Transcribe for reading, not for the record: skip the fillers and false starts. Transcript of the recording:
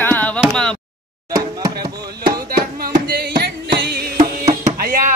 రావమ్మ. ధర్మ ప్రభులు ధర్మం చేయండి అయ్యా.